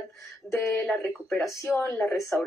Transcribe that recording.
De la recuperación, la restauración.